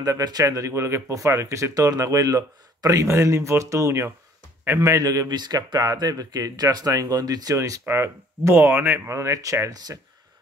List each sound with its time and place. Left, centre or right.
0.0 s speech: right
4.7 s speech: right
7.8 s speech: right